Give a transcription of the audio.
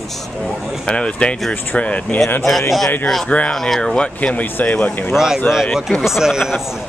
I know it's dangerous tread, you know, treading dangerous ground here. What can we say? What can we not say? Right. What can we say?